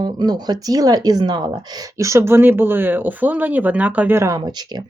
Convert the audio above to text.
ну, хотіла і знала. І щоб вони були оформлені в однакові рамочки.